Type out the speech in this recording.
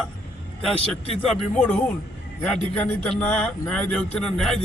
त्या शक्तीचा बिमोड होऊन या ठिकाणी त्यांना न्यायदेवतेनं न्याय.